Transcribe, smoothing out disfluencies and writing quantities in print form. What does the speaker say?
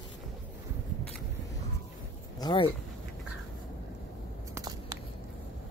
All right.